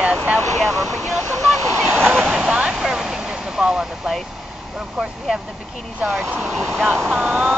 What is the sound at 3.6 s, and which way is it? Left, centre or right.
Speech, centre.